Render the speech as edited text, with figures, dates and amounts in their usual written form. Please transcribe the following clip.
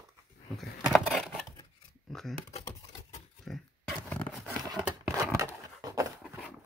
Okay. Okay. Okay.